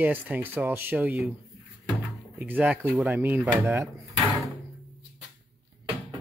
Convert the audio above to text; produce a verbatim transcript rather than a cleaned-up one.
Gas tank, so I'll show you exactly what I mean by that.